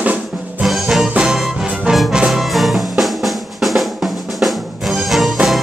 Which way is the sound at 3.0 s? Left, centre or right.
Centre.